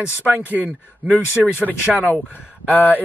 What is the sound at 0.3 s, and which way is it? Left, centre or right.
Speech, right.